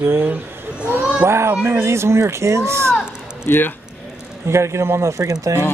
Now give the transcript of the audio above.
Good. Wow, remember these when we were kids? Yeah. You got to get them on that freaking thing.